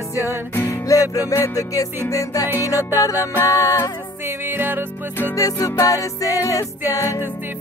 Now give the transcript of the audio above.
Le prometo que si intenta y no tarda más, recibirá respuestas de su Padre Celestial.